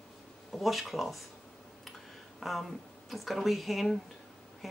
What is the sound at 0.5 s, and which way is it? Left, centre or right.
Speech, centre.